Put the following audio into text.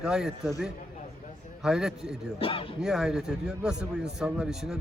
Gayet tabi hayret ediyor. Niye hayret ediyor? Nasıl bu insanlar içine